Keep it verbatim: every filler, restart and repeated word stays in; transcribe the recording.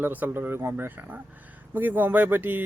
റിസൾട്ടുള്ള ഒരു കോമ്പിനേഷനാണ്. നമുക്ക് ഈ കോംബോയെ പറ്റി.